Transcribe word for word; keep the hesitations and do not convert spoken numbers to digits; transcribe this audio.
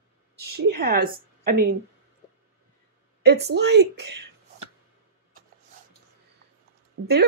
She has, I mean, it's like there.